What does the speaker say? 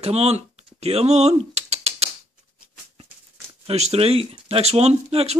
Come on. Come on. There's three. Next one. Next